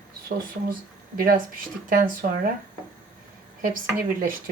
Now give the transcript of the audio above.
Sosumuz biraz piştikten sonra hepsini birleştiriyoruz.